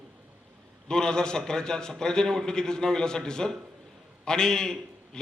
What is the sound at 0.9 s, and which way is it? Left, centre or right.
A man's voice, centre.